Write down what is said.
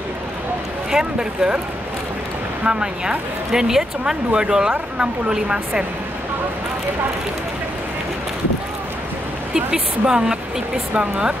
Hamburger namanya, dan dia cuman $2.65. Tipis banget, tipis banget.